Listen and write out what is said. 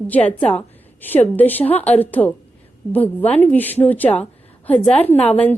ज्याचा शब्दशः अर्थ भगवान विष्णूच्या 1000 नावांचा.